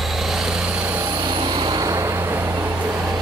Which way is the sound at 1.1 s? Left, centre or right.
Right.